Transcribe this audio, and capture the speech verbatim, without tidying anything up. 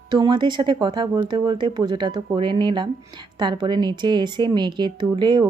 তোমাদের সাথে কথা বলতে বলতে পুজোটা তো করে নিলাম। তারপরে নিচে এসে মেয়েকে তুলে।